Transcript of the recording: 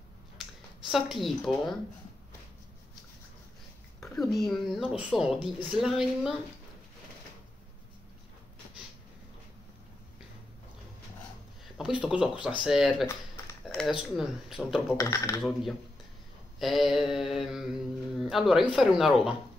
Sa tipo proprio di, non lo so, di slime. Ma questo cosa serve? Sono troppo confuso, oddio. Allora, io farei un aroma.